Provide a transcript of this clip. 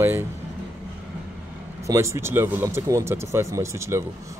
For my switch level, I'm taking 135 for my switch level.